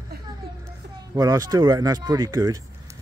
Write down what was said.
Well, I still reckon that's pretty good.